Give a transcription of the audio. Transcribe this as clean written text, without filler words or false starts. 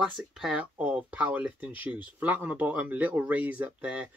Classic pair of powerlifting shoes, flat on the bottom, little raise up there.